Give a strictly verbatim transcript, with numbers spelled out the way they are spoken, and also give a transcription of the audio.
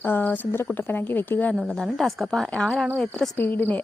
സുന്ദരക്കുട്ടപ്പനാക്കി വെക്കുക എന്നുള്ളതാണ് ടാസ്ക്. അപ്പോൾ ആരാണോ എത്ര സ്പീഡിന്.